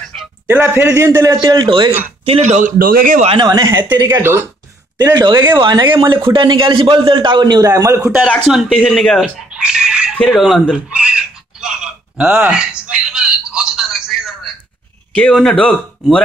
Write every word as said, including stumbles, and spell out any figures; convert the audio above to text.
त्यसलाई फेरि दियो नि, त्यसले त्यसले ढोके त्यसले ढो ढोकेकै भएन भने हेत्तेरिका ढोक त्यसले ढोकेकै भएन कि मैले खुट्टा निकालेपछि बल्ल त्यसले टाउको निहुरायो। मैले खुट्टा राख्छु अनि त्यसरी निकाल फेरि ढोक्न त्यसले। के हुन्न ढोक।